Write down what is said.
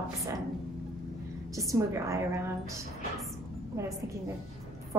And just to move your eye around is what I was thinking the